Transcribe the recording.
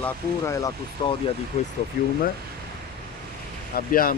La cura e la custodia di questo fiume. Abbiamo